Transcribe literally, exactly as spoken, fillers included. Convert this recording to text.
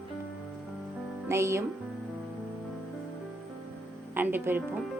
നെയ്യും അണ്ടിപ്പരിപ്പും.